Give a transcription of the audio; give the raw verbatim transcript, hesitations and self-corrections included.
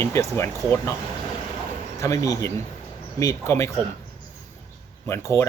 หินเปรียบเสมือนโค้ดเนาะ ถ้าไม่มีหิน มีดก็ไม่คม เหมือนโค้ด